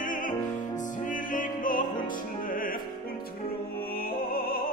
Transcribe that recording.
Sie liegt noch und schläft und träumt.